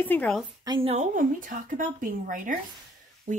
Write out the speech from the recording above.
Boys and girls, I know when we talk about being writers, we